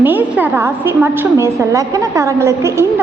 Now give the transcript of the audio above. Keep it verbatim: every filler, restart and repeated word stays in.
மேச ராசி மற்றும் மேச லக்னக்காரங்களுக்கு இந்த